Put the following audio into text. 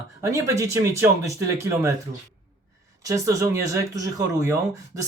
A nie będziecie mnie ciągnąć tyle kilometrów. Często żołnierze, którzy chorują,